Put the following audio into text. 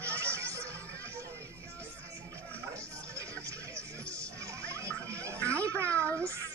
Eyebrows.